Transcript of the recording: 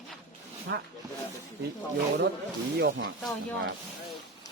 พระปิโยรสศรีโยหะ ต่อยอด ครับ